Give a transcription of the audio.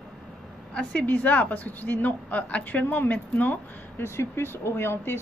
assez bizarre parce que tu dis non, actuellement maintenant, je suis plus orientée.